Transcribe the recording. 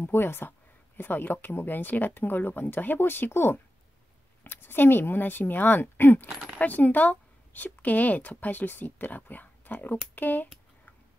보여서. 그래서 이렇게 뭐 면실 같은 걸로 먼저 해보시고 수세미 입문하시면 훨씬 더 쉽게 접하실 수 있더라고요. 자, 이렇게.